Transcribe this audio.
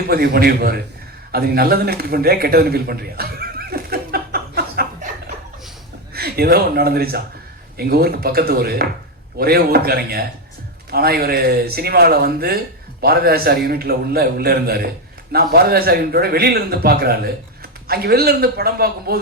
பதிவு பண்ணியிருப்பாரு. அது நீ நல்லதுன்னு ஃபீல் பண்றியா, கெட்டதுன்னு ஃபீல் பண்றியா? ஏதோ ஒன்று நடந்துருச்சான். எங்கள் ஊருக்கு பக்கத்து ஊர், ஒரே ஊருக்காரங்க. ஆனால் இவர் சினிமாவில் வந்து பாரதிராஜா சார் யூனிட்ல உள்ள இருந்தார். நான் பாரதிராஜா சார் யூனிட்டோட வெளியில இருந்து பார்க்குற ஆளு. அங்கே வெளியில இருந்து படம் பார்க்கும்போது.